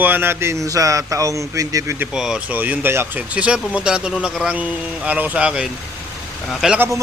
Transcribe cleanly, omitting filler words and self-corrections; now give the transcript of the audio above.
Natin sa taong 2024. So, Hyundai Accent. Si Sir pumunta na ito nung nakarang araw sa akin. Kailan ka pumunta?